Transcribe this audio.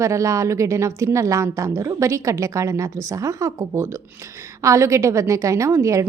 ಬರಲ್ಲ, ಆಲೂಗೆಡ್ಡೆ ನಾವು ತಿನ್ನಲ್ಲ ಅಂತ ಅಂದರು ಬರೀ ಕಡಲೆಕಾಳನ್ನಾದರೂ ಸಹ ಹಾಕೋಬೋದು. ಆಲೂಗೆಡ್ಡೆ ಬದನೆಕಾಯಿನ ಒಂದು 2.